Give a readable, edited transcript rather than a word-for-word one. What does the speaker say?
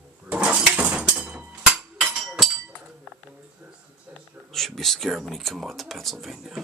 Should be scared when you come out to Pennsylvania.